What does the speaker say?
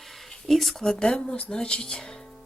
І складемо, значить,